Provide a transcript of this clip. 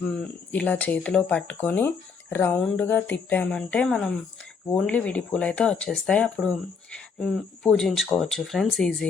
ఇలా చేతిలో పట్టుకొని రౌండ్గా తిప్పామంటే మనం ఓన్లీ విడిపూలు అయితే వచ్చేస్తాయి. అప్పుడు పూజించుకోవచ్చు ఫ్రెండ్స్ ఈజీ.